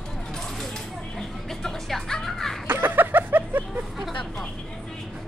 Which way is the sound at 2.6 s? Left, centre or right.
Right.